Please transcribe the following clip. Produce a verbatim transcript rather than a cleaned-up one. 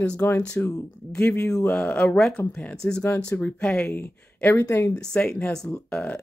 Is going to give you a, a recompense. He's going to repay everything that Satan has uh,